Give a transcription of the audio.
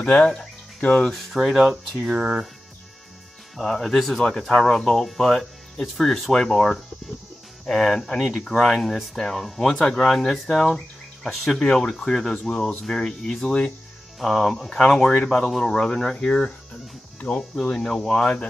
That goes straight up to your, this is like a tie rod bolt, but it's for your sway bar, and I need to grind this down. Once I grind this down, I should be able to clear those wheels very easily. I'm kind of worried about a little rubbing right here. I don't really know why.